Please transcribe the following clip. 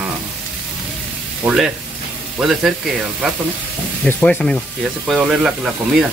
oler. Puede ser que al rato, ¿no? Después, amigo. Que ya se puede oler la comida.